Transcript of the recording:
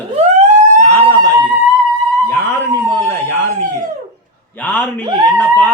யாரா தாயி? யாரு நீ முதல்ல? யாரு நீ? யாரு நீ? என்னப்பா?